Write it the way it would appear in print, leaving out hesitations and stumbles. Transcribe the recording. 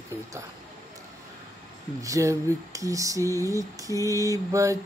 कविता। जब किसी की।